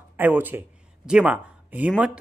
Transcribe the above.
આવ્યો છે, જેમાં હિંમત.